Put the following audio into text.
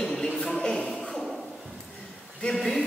Yngling från NK. Det bygger.